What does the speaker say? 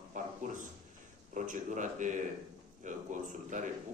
Parcurs procedura de consultare publică.